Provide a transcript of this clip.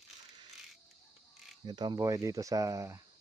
Ito ang buhay dito sa